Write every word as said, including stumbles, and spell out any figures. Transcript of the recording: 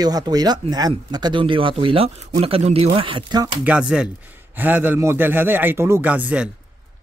نديروها طويلة؟ نعم، نقدروا نديروها طويلة ونقدروا نديروها حتى gazelle. هذا الموديل هذا يعيطوا له gazelle.